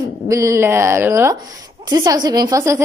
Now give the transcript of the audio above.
بال 79.